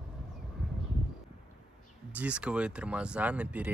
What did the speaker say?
Дисковые тормоза на переднем.